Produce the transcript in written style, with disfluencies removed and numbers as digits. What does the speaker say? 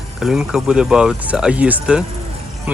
Калінка буде бавитися. А їсти? Ну,